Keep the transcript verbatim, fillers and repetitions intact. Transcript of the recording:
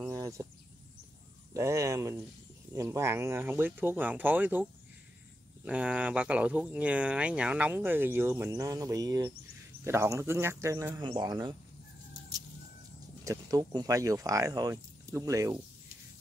Xịt để mình mình bạn không biết thuốc mà không phối thuốc à, ba cái loại thuốc như ấy nhà nó nóng cái dưa mình nó, nó bị cái đòn nó cứng ngắc cái nó không bò nữa. Xịt thuốc cũng phải vừa phải thôi, đúng liều.